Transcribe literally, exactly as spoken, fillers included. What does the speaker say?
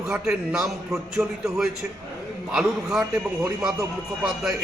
ঘাটের নাম প্রজ্বলিত হয়েছে। বালুরঘাট এবং হরিমাধব মুখোপাধ্যায়।